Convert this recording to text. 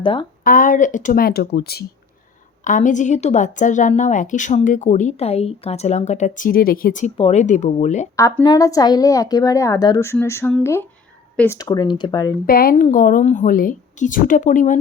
আদা আর টমেটো কুচি। আমি যেহেতু বাচ্চার রান্নাও একই সঙ্গে করি, তাই কাঁচা লঙ্কাটা চিড়ে রেখেছি পরে দেবো বলে। আপনারা চাইলে একেবারে আদা রসুনের সঙ্গে পেস্ট করে নিতে পারেন। প্যান গরম হলে কিছুটা পরিমাণ।